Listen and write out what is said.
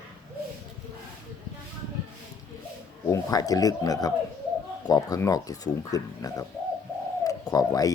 องค์พระจะลึกนะครับ กรอบข้างนอกจะสูงขึ้นนะครับ ขอบไว้